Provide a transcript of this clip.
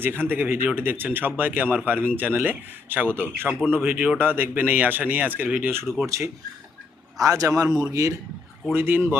যেখান থেকে ভিডিওটি দেখছেন সবাইকে আমার ফার্মিং চ্যানেলে স্বাগত। সম্পূর্ণ ভিডিওটা দেখবেন এই আশা নিয়ে আজকের ভিডিও শুরু করছি। আজ আমার মুরগির 20 দিন।